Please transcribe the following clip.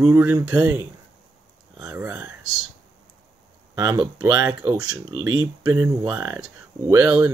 Rooted in pain, I rise. I'm a black ocean leaping and wide, welling.